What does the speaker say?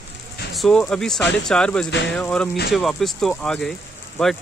सो अभी 4:30 बज रहे हैं और हम नीचे वापस तो आ गए, बट।